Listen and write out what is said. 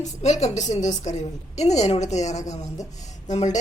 Welcome to Sindhu's Curry World. ഇന്ന് ഞാനിവിടെ തയ്യാറാക്കാൻ പോകുന്നത് നമ്മളുടെ